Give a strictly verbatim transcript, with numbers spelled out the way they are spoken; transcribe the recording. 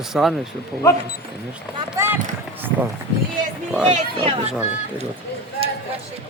Сами все получится, конечно. Старт. Побежали вперед.